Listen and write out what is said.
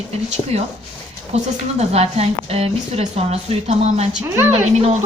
Çıkıyor. Posasını da zaten bir süre sonra suyu tamamen çıktığından emin olduktan